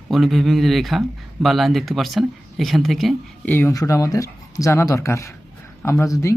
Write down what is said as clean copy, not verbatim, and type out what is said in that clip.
অনুভূমিক রেখা বা লাইন দেখতে পাচ্ছেন, এখান থেকে এই অংশটা আমাদের জানা দরকার। আমরা যদি